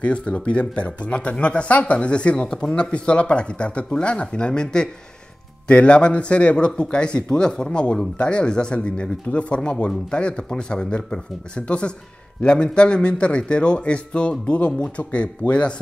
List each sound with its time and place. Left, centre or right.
0.0 s a man's voice: centre